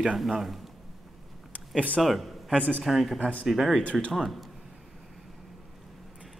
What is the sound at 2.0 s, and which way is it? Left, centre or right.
Speech, centre.